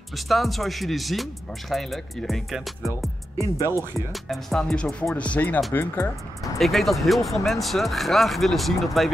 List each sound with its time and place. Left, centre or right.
0.1 s speech: centre
3.6 s speech: right
4.1 s speech: centre
4.6 s speech: centre
5.7 s speech: left
6.6 s speech: centre